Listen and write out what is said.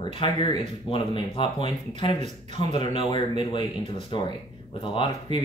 Tiger is one of the main plot points and kind of just comes out of nowhere midway into the story, with a lot of previous